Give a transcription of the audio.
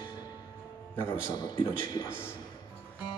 長渕さんの命いきます。